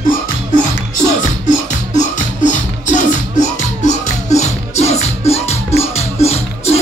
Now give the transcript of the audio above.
Cheza. Cheza. Cheza.